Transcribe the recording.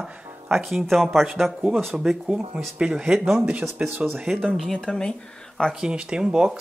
Aqui então a parte da cuba, sobrecuba, com um espelho redondo, deixa as pessoas redondinhas também. Aqui a gente tem um box.